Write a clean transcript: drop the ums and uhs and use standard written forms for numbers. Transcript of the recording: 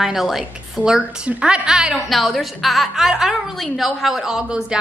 Kind of like flirt. I don't know. I don't really know how it all goes down.